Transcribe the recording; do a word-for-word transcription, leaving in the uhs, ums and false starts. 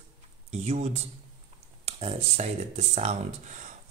Yud uh, say that the sound.